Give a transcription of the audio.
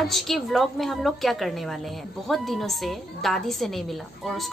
आज के व्लॉग में हम लोग क्या करने वाले हैं, बहुत दिनों से दादी से नहीं मिला और उसको।